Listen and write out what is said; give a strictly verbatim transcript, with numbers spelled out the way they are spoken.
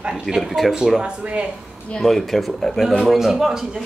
You, you gotta be careful lah. Must wear. Yeah. No, you careful. When alone No, no, when she lah. walk, she just.